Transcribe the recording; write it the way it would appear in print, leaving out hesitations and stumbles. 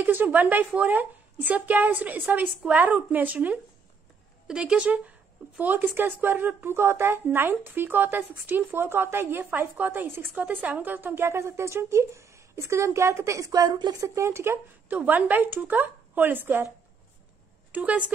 देखिए स्टूडेंट 1/4 है, ये सब क्या है स्टूडेंट, सब स्क्वायर रूट में है स्टूडेंट। तो देखिए स्टूडेंट 4 किसका स्क्वायर रूट 2 का होता है, 9 3 का होता है, 16 4 का होता है, ये 5 का होता है, ये 6 का होता है, 7 का होता है। तो हम क्या कर सकते हैं स्टूडेंट की इसके हम क्या करते हैं स्क्वायर रूट लिख सकते हैं, ठीक है। तो 1/2 का होल स्क्वायर, 2 का।